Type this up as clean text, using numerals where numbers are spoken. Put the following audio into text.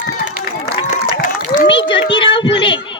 Me Jyotirao Phule.